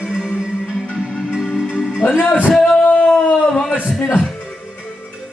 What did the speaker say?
안녕하세요. 반갑습니다.